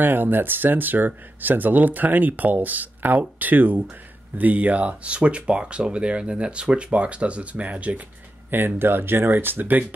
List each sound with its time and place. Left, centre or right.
0.0 s speech: right
8.5 s speech: right